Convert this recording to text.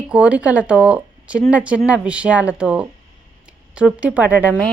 కోరికలతో, చిన్న చిన్న విషయాలతో తృప్తి పడడమే.